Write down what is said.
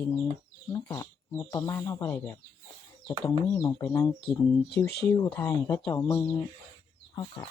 มันก็งบประมาณเราบ่ได้แบบ จะต้องมีหม้องไปนั่งกินชิลชิล ถ่ายให้เขาเจ้าเบิ่ง เราก็